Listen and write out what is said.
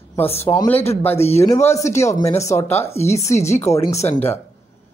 Was formulated by the University of Minnesota ECG Coding Center.